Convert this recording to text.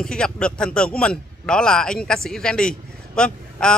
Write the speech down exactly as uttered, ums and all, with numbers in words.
Khi gặp được thần tượng của mình, đó là anh ca sĩ Randy. Vâng, à,